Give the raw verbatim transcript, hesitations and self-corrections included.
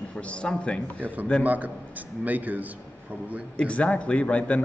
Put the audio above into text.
For something. Yeah, for then market makers, probably. Yeah. Exactly, right? Then.